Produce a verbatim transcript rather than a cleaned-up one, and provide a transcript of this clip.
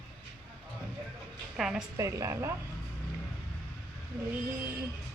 ಕಾಣಿಸ್ತಾ ಇಲ್ಲ ಅಲ್ಲ ಇಲ್ಲಿ.